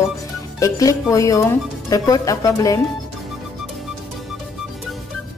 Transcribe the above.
I-click po yung report a problem.